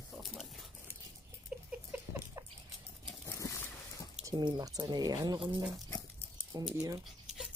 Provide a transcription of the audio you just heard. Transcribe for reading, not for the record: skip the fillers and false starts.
Oh Mann. Timmy macht seine Ehrenrunde um ihr.